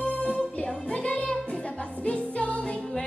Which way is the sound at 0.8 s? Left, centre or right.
Left.